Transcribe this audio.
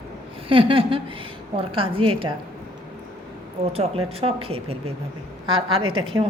ওর কাজই এটা, ও চকলেট সব খেয়ে ফেলবে এভাবে। আর এটা খেয়েও।